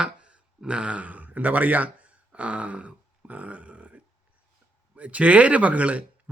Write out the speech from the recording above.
എന്താ പറയുക, ചേരുവകൾ.